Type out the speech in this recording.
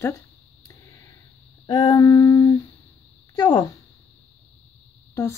Ja, das